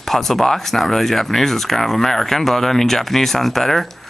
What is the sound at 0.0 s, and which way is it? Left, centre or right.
Speech, centre.